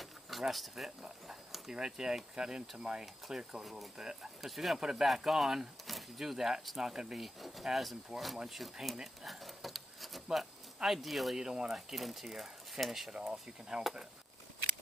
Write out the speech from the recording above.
the rest of it, but see right there I cut into my clear coat a little bit. Because if you're going to put it back on, if you do that, it's not going to be as important once you paint it. But ideally, you don't want to get into your finish at all if you can help it.